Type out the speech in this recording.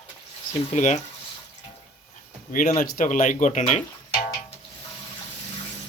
సింపుల్గా. వీడియో నచ్చితే ఒక లైక్ కొట్టండి.